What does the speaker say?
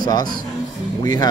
Sauce. We have.